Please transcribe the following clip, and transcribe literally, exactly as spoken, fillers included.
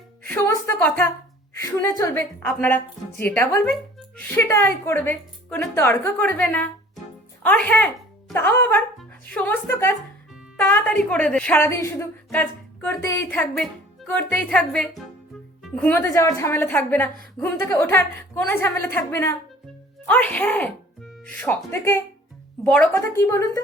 সমস্ত কথা শুনে চলবে, আপনারা যেটা বলবেন সেটাই করবে, কোনো তর্ক করবে না। আর হ্যাঁ, তাও আবার সমস্ত কাজ তাড়াতাড়ি করে দেবে। সারাদিন শুধু কাজ করতেই থাকবে, করতেই থাকবে, ঘুমোতে যাওয়ার ঝামেলা থাকবে না, ঘুম থেকে ওঠার কোনো ঝামেলা থাকবে না। আর হ্যাঁ, সব থেকে বড় কথা কি বলুন তো?